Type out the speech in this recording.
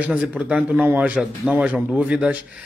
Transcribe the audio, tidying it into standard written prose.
E, portanto, não hajam dúvidas.